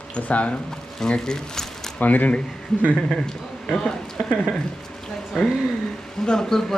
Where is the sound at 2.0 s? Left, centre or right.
Left.